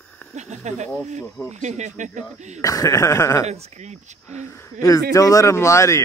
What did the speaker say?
He's been off the hook since we got here. Screech. Don't let him lie to you.